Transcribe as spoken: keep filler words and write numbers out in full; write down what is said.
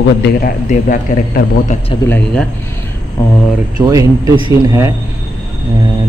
को देवराज कैरेक्टर बहुत अच्छा भी लगेगा। और जो एंट्री सीन है।